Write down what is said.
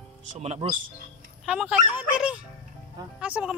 So mana Bruce. Hamang ka diri. Asa man ka?